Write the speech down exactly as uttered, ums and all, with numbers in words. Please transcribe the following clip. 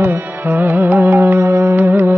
ആ.